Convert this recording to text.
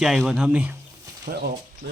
ใจก่อนครับนี่ ค่อยออก